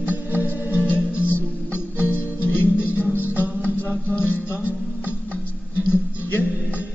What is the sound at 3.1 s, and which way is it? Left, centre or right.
Music, right.